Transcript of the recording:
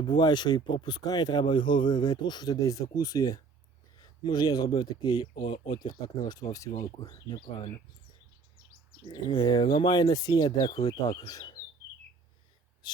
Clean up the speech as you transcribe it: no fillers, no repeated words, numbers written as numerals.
Буває, що і пропускає, треба його витрушувати, десь закусує. Може, я зробив такий отвір, так налаштував сівалку неправильно. Ламає насіння деколи також.